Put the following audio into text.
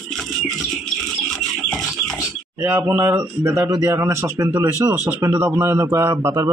এয়া আপোনাৰ বেটাৰটো দিয়াৰ কাৰণে চচপেনটো লৈছোঁ। চচপেনটোত আপোনাৰ এনেকুৱা বাটাৰ।